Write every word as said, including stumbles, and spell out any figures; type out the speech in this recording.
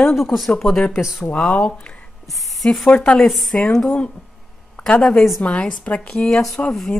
Com o seu poder pessoal, se fortalecendo cada vez mais para que a sua vida